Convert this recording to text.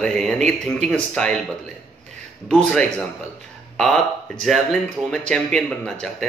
रहे, यानी कि थिंकिंग स्टाइल बदलें। दूसरा एग्जाम्पल, आप जैवलिन थ्रो में चैंपियन बनना चाहते हैं।